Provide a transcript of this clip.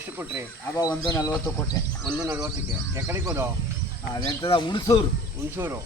ಎಷ್ಟು ಕೊಟ್ರಿ? ಅವ 1.40 ಕೊಟ್ಟೆ. 1.40ಕ್ಕೆ. ಎಕಡೆಗೆ ಹೋದೋ? ಅದೆಂತದ, ಹುಣಸೂರು. ಹುಣಸೂರು.